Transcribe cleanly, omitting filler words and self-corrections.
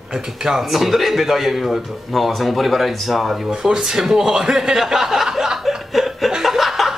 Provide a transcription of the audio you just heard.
E che cazzo? Non dovrebbe togliermi molto. No, siamo pure paralizzati. Forse muore.